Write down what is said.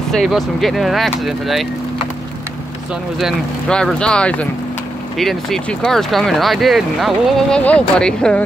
Save us from getting in an accident today. The sun was in the driver's eyes and he didn't see two cars coming and I did, and I, whoa, whoa, whoa, whoa, buddy.